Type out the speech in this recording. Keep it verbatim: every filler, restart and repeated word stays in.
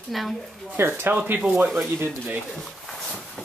No. Here, tell the people what, what you did today.